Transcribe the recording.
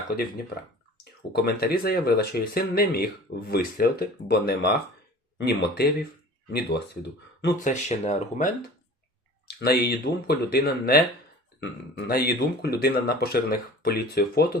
Закладів Дніпра. У коментарі заявила, що її син не міг вистрілити, бо не мав ні мотивів, ні досвіду. Ну, це ще не аргумент. На її думку, людина на поширених поліцією фото.